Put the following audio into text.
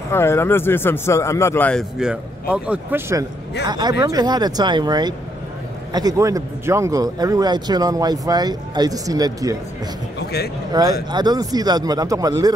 All right, I'm just doing some. I'm not live, yeah. Okay. Oh, question. Yeah, I remember I had a time, right? I could go in the jungle. Everywhere I turn on Wi-Fi, I used to see Netgear. Okay. Right? I don't see that much. I'm talking about.